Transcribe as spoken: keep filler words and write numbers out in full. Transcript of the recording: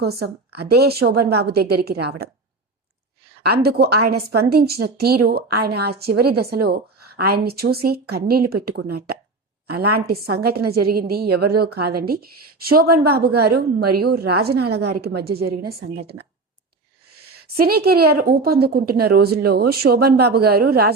కోసం అదే శోభన్ బాబు దగ్గరికి రావడం, అందుకు ఆయన స్పందించిన తీరు, ఆయన ఆ చివరి దశలో ఆయన్ని చూసి కన్నీళ్లు పెట్టుకున్నట్ట. అలాంటి సంఘటన జరిగింది ఎవరిదో కాదండి, శోభన్ బాబు గారు మరియు రాజనాల గారికి మధ్య జరిగిన సంఘటన. సినీ కెరియర్ ఊపందుకుంటున్న రోజుల్లో శోభన్ బాబు గారు రాజ